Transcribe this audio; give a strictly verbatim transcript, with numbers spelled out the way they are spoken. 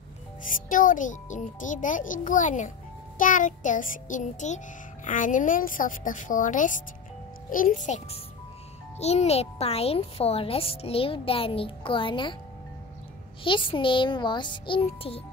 Story Inti the Iguana. Characters: Inti, animals of the forest, insects. In a pine forest lived an iguana. His name was Inti.